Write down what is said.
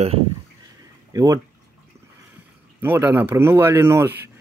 И вот, ну вот она, промывали нос.